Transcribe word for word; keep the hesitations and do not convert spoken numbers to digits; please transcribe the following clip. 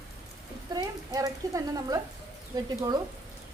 ഇത്രയും ഇറക്കി തന്നെ നമ്മൾ വെട്ടിക്കോളൂ.